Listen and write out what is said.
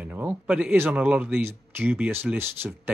mineral, but it is on a lot of these dubious lists of